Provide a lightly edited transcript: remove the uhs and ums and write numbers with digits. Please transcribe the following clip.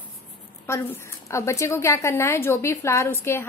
और बच्चे को क्या करना है, जो भी फ्लावर उसके